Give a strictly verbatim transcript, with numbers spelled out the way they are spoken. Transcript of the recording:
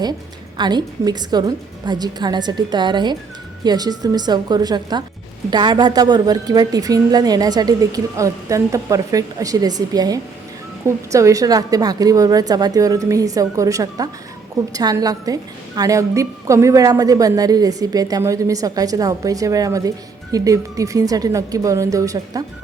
आहे आणि मिक्स करून भाजी खाण्यासाठी तयार आहे. ही अशीच तुम्ही सर्व करू शकता. डाळ भाताबरोबर किंवा टिफिनला नेण्यासाठी देखील अत्यंत परफेक्ट अशी रेसिपी आहे. खूप चविष्ट लागते. भाकरीबरोबर, चपातीबरोबर तुम्ही ही सर्व करू शकता. खूप छान लागते आणि अगदी कमी वेळामध्ये बनणारी रेसिपी आहे. त्यामुळे तुम्ही सकाळच्या धावपळीच्या वेळामध्ये ही डि टिफिनसाठी नक्की बनवून देऊ शकता.